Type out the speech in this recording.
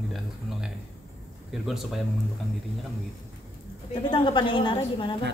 Dilakukan oleh Virgoun supaya menguntungkan dirinya kan begitu. Tapi tanggapannya Inara gimana, Bang?